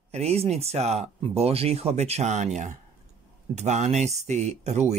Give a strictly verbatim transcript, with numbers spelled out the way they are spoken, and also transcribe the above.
Riznica Božjih obećanja, dvanaesti rujan.